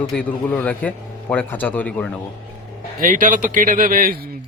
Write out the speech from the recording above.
ইঁদুরগুলো রেখে পরে খাঁচা তৈরি করে নেব। এইটারও তো কেটে দেবে।